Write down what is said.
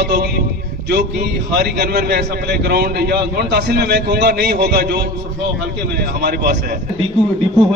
होगी जो कि हारी गनवन में ऐसा प्ले ग्राउंड या गोंड तहसील में मैं कहूँगा नहीं होगा जो सुरफाव हल्के में हमारे पास है। डिपो।